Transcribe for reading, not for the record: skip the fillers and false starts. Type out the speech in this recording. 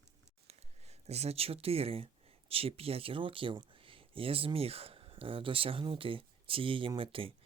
За 4 чи 5 років я зміг досягнути цієї мети.